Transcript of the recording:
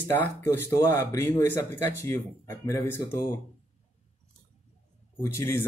Tá? Que eu estou abrindo esse aplicativo. É a primeira vez que eu estou utilizando.